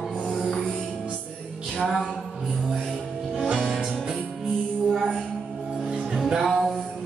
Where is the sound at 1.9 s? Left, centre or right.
Centre.